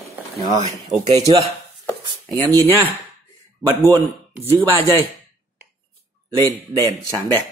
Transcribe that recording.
Rồi, ok chưa? Anh em nhìn nhá. Bật nguồn giữ 3 giây lên đèn sáng đẹp.